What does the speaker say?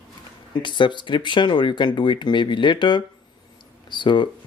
Subscription, or you can do it maybe later. So